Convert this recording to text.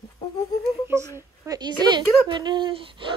Where is it? Get up, get up.